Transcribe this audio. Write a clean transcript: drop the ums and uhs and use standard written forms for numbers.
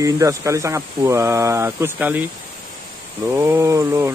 Indah sekali, sangat bagus sekali. Loh, loh.